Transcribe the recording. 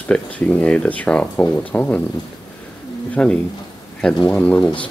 Expecting you to throw up all the time. You've only had one little.